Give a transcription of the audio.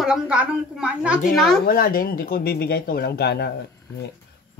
Walang ganang kumain. Akin na. Wala din, hindi ko bibigay ito. Walang gana.